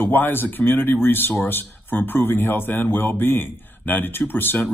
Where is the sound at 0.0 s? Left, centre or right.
Left.